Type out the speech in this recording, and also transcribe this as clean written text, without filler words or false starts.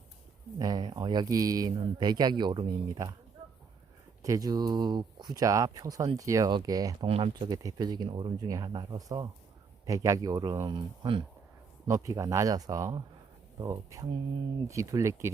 네, 여기는 백약이 오름입니다. 제주 구좌 표선 지역의 동남쪽의 대표적인 오름 중에 하나로서 백약이 오름은 높이가 낮아서 또 평지 둘레길이.